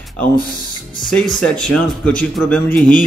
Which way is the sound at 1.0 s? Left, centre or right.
Centre.